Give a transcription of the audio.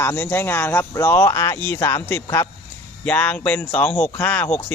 เน้นใช้งานครับ ล้อ RE 30ครับ ยางเป็น 265 60